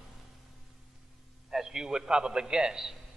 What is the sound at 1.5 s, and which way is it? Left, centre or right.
A man's voice, centre.